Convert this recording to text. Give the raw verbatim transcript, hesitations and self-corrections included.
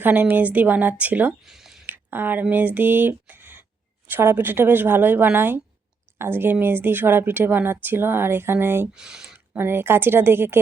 এখানে মেজদি বানাচ্ছিল, আর মেজদি সরা পিঠেটা বেশ ভালোই বানায়। আজকে মেজদি সরা পিঠে বানাচ্ছিল। আর এখানে মানে কাঁচিটা দেখে।